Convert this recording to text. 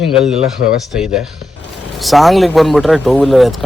ಅಲ್ಲೆಲ್ಲ ವ್ಯವಸ್ಥೆ ಇದೆ. ಸಾಂಗ್ಲಿಗೆ ಬಂದ್ಬಿಟ್ರೆ ಟೂ ವೀಲರ್.